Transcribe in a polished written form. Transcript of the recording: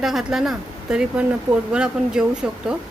घातला ना तरी पण पोटभर आपण जेवू शकतो.